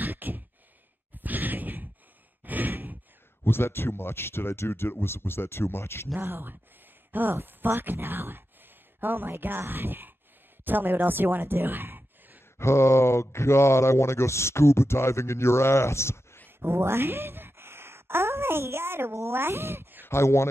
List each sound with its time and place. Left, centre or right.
0.0 s a sound: right
3.4 s speech: left
6.1 s speech: right
12.5 s speech: left
16.4 s a sound: right
19.1 s speech: right
20.1 s speech: left